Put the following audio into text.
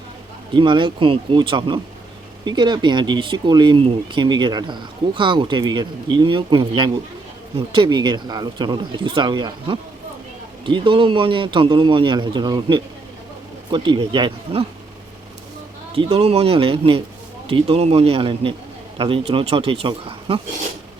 ဒီမှာလဲခွန်96နော်ပြီးခဲ့တဲ့ပြန်ဒီ8ကိုလေးမူခင်းပေးခဲ့တာဒါကိုခါကိုထည့်ပေးခဲ့တာဒီလိုမျိုးကွင်ရိုက်ဖို့ဟိုထည့်ပေးခဲ့တာလားလို့ကျွန်တော်တို့ဒါယူဆလို့ရတာနော်ဒီသုံးလုံးပေါင်းချင်းထောင်သုံးလုံးပေါင်းချင်းလည်းကျွန်တော်တို့နှစ်ကွက်တိပဲရိုက်တာနော်ဒီသုံးလုံးပေါင်းချင်းလည်းနှစ်ဒီသုံးလုံးပေါင်းချင်းကလည်းနှစ်ဒါဆိုရင်ကျွန်တော်6ထိပ်6ခါနော်။